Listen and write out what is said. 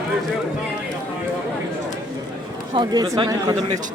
Burası Halk Eğitim Merkezi. sanki kadın mescit.